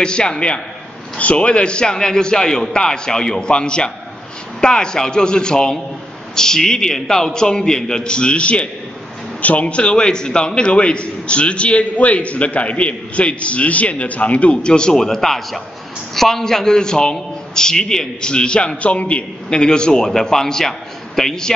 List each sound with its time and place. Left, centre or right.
0.0 s a man's voice: centre